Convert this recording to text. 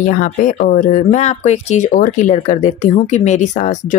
यहाँ पे। और मैं आपको एक चीज़ और क्लियर कर देती हूँ कि मेरी सास जो